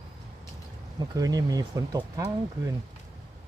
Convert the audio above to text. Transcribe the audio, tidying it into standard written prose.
เมื่อคืนนี้มีฝนตกทั้งคืน